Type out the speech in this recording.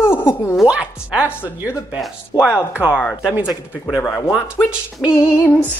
What? Ashlyn, you're the best. Wild card. That means I get to pick whatever I want, which means